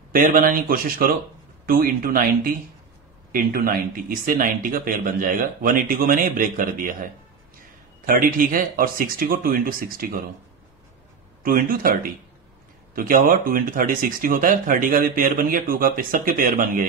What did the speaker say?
Pair बनाने की कोशिश करो, 2 into 90 into 90, इससे 90 का पेयर बन जाएगा। 180 को मैंने ब्रेक कर दिया है, 30 ठीक है, और 60 को 2 इंटू 60 करो, 2 इंटू 30, तो क्या हुआ, 2 इंटू 30 60 होता है, 30 का भी पेयर बन गया, 2 का, सबके पेयर बन गए।